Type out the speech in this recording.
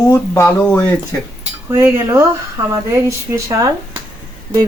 বহুত ভালো হয়েছে। হয়ে গেল আমাদের স্পেশাল।